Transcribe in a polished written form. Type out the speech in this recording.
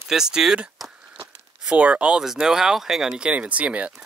This dude for all of his know-how. Hang on, you can't even see him yet.